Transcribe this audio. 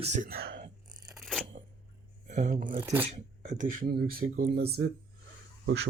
Bu ateşin yüksek olması hoşuma.